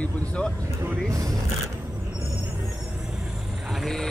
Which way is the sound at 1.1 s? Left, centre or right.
Right.